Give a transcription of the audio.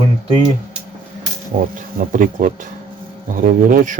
Гвинти, от, наприклад, гровірочок.